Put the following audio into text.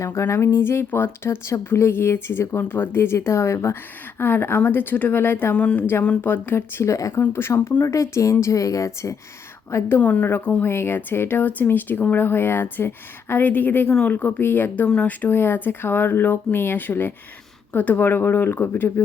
কারণ আমি নিজেই পথ টথ সব ভুলে গিয়েছি যে কোন পথ দিয়ে যেতে হবে বা। আর আমাদের ছোটোবেলায় তেমন যেমন পথঘাট ছিল, এখন সম্পূর্ণটাই চেঞ্জ হয়ে গেছে, একদম অন্যরকম হয়ে গেছে। এটা হচ্ছে মিষ্টি কুমড়া হয়ে আছে। আর এদিকে দেখুন ওলকপি একদম নষ্ট হয়ে আছে, খাওয়ার লোক নেই আসলে। কত বড় বড় ওলকপি টপি।